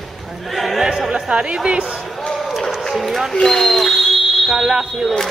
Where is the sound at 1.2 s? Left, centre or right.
Right.